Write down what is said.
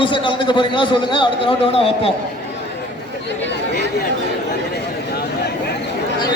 புதுசாக கலந்துக்க போறீங்களா சொல்லுங்க, அடுத்த ரவுண்ட் வேணா வைப்போம்.